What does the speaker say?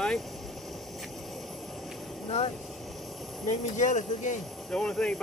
Not make me jealous again. The only thing.